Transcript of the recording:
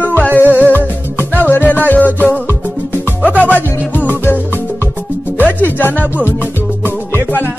Ụwa e na werela ya ojo oke ọgbajiri bụ ube echicha na gbu onye gị ụgwọ. Ekwala.